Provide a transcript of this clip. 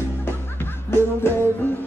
Little Davy.